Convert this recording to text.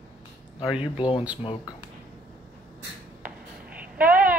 Are you blowing smoke? No.